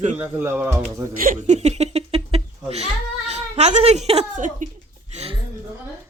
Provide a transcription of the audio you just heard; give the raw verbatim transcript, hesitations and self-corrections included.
না করলে আবার আমার কাছে। হাজারে কি আছে?